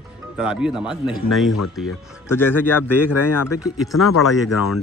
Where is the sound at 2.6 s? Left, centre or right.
Left.